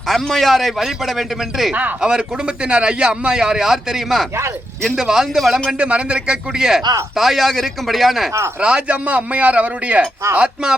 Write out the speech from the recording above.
அம்மையாரை வழிபட வேண்டும் என்று அவர் குடும்பத்தினர் ஐயா அம்மையார் யார் தெரியுமா? இந்த வாழ்ந்து வளம் கண்டு மறந்திருக்கக்கூடிய தாயாக இருக்கும்படியான ராஜம்மா அம்மையார் அவருடைய ஆத்மா.